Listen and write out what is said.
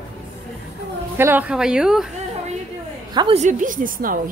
Hello, how are you? Good, how are you doing? How is your business now?